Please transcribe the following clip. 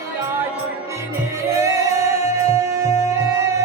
ఉంటిని.